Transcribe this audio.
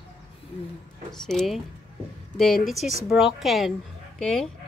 See? Then this is broken. Okay?